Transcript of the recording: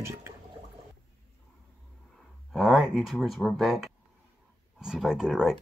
All right, YouTubers, we're back. Let's see if I did it right.